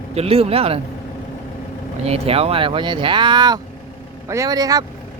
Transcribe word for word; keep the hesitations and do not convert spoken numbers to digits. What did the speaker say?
จนลืมแล้วนั่น พ่อใหญ่แถวมาแล้วพ่อใหญ่แถว พ่อใหญ่สวัสดีครับ